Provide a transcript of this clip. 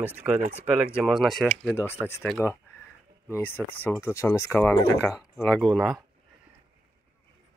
Jest tylko jeden cypelek, gdzie można się wydostać z tego miejsca. To są otoczone skałami, taka laguna.